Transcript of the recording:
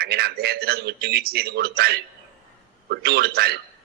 അങ്ങനെ അദ്ദേഹത്തിന് അത് വിട്ടുവീഴ്ച ചെയ്ത് കൊടുത്താൽ, വിട്ടുകൊടുത്താൽ.